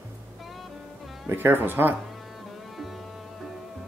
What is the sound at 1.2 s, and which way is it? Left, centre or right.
Speech, right.